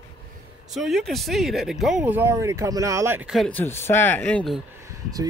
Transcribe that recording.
So you can see that the gold was already coming out. I like to cut it to the side angle so